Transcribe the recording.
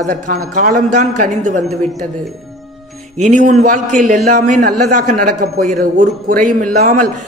அதற்கான காலம்தான் கனிந்து வந்துவிட்டது. இனி உன் வாழ்க்கையில் எல்லாமே நல்லதாக நடக்கப் போகிறது. ஒரு குறையும் இல்லாமல்.